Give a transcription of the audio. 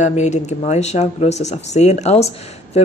Mediengemeinschaft großes Aufsehen aus.